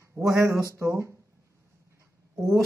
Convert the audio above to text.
वो है दोस्तों ओ।